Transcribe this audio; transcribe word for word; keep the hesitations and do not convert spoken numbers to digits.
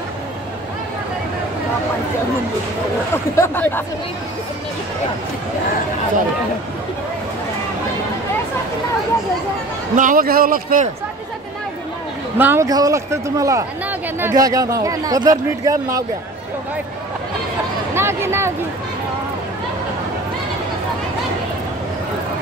नाव घ्यावं लागतंय, नाव घ्यावं लागतंय तुम्हाला. घ्या घ्या नाव, पदर नीट घ्या, नाव घ्या. नाव घे, नाव घे.